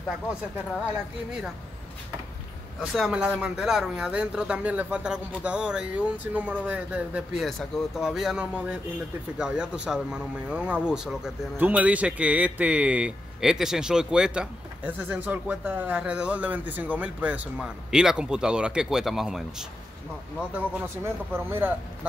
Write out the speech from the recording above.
Esta cosa, este radar aquí, mira. O sea, me la desmantelaron y adentro también le falta la computadora y un sinnúmero de piezas que todavía no hemos identificado. Ya tú sabes, hermano mío, es un abuso lo que tiene. Tú me dices que este sensor cuesta. Ese sensor cuesta alrededor de 25,000 pesos, hermano. ¿Y la computadora qué cuesta más o menos? No, no tengo conocimiento, pero mira, la